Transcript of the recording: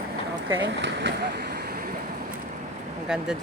Okay. Ang ganda.